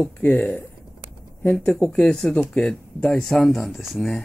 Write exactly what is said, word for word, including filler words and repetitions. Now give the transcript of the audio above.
時計、ヘンテコケース時計だいさんだんですね。